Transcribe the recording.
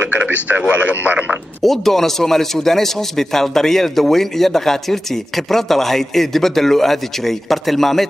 La garab istaago waa laga maarmaan. U doono Soomaali Sudanes Hosbitaal daryeel, daweyn iyo dhakhaatiirtii khibradda lahayd ee dibadda loo aadi jiray. Bartilmaameed.